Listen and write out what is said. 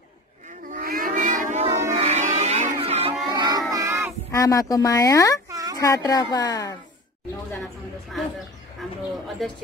आमाको माया छात्रावास। 9 जना छौँ, जसमा आज हाम्रो अध्यक्ष।